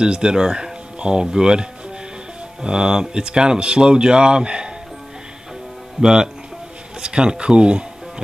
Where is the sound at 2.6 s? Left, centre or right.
Centre.